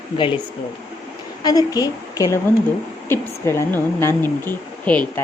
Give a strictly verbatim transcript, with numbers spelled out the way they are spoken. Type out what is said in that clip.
ಗಳಿಸ್ಬೋದು. ಅದಕ್ಕೆ ಕೆಲವೊಂದು ಟಿಪ್ಸ್ಗಳನ್ನು ನಾನು ನಿಮಗೆ ಹೇಳ್ತಾ.